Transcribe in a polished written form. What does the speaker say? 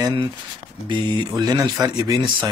كان بيقول لنا الفرق بين.